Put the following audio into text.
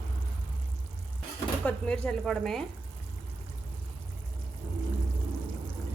కొత్తిమీర చల్లుకోవడమే.